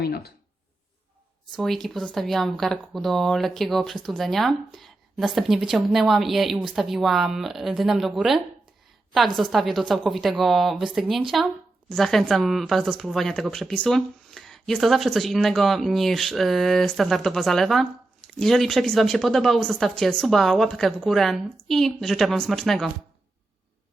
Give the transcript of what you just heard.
Minut. Słoiki pozostawiłam w garnku do lekkiego przestudzenia. Następnie wyciągnęłam je i ustawiłam dnem do góry. Tak zostawię do całkowitego wystygnięcia. Zachęcam Was do spróbowania tego przepisu. Jest to zawsze coś innego niż standardowa zalewa. Jeżeli przepis Wam się podobał, zostawcie suba, łapkę w górę i życzę Wam smacznego.